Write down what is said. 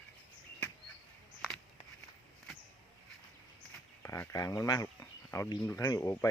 ผ่ากลางมันมาลูก เอาดินทางนี้โอบไว้